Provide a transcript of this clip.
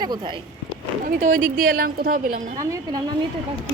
কোথায়? আমি তো ওই দিক দিয়ে এলাম, কোথাও পেলাম না। আমিও পেলাম না, আমি তো।